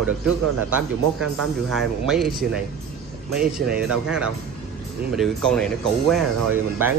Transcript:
Đợt trước đó là 8 triệu 1 8 triệu 2 một mấy XC này. Mấy XC này đâu khác đâu. Nhưng mà điều cái con này nó cũ quá rồi thôi mình bán.